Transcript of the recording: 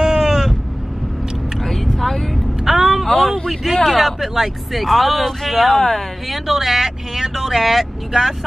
Are you tired? Oh, we did get up at like 6. Oh, hell. Handle that, handle that. You guys.